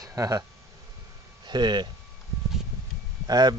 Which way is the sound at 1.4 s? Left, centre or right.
Right.